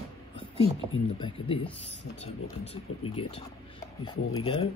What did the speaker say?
I think in the back of this, let's have a look and see what we get before we go.